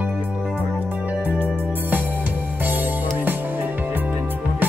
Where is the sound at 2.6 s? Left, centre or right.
Right.